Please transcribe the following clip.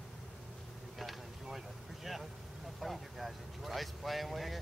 You guys enjoyed it. Appreciate it. Yeah. You guys enjoyed it. Nice playing with you.